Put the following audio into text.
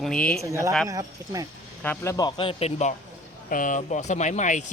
ตรงนี้ สัญลักษณ์นะครับ XMAX ครับและเบาะก็จะเป็นเบาะสมัยใหม่